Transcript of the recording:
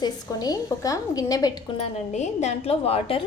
వేసుకొని ఒక గిన్నె పెట్టుకున్నానండి. దాంట్లో వాటర్.